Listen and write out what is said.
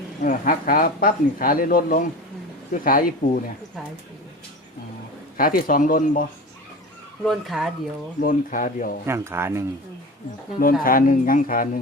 เออหักขาปั๊บนี่ขาเลยลดลง คือขาอีปูเนี่ย คือขา อ๋อขาที่สองลนบ่ ล้นขาเดียว ลนขาเดียว ย่างขาหนึ่ง ลนขาหนึ่งยังขาหนึ่ง